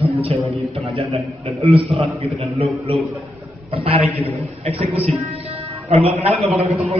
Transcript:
Ketemu cewek di tengah jalan dan lu serak gitu dan lu tertarik gitu, eksekusi. Kalau nggak kenal nggak bakal ketemu.